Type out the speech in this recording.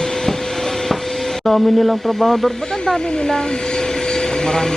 Dami nilang trabahador. Ba't ang dami nila? Marami.